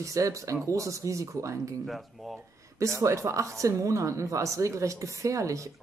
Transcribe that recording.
Sich selbst ein großes Risiko eingingen. Bis vor etwa 18 Monaten war es regelrecht gefährlich,